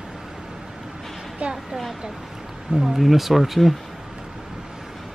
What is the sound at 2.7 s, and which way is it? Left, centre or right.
Speech, centre.